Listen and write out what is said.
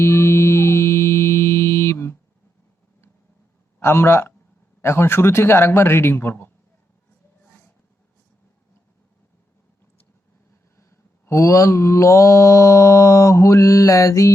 আমরা এখন শুরু থেকে আরেকবার রিডিং পড়ব। হুয়াল্লাহুল্লাযী।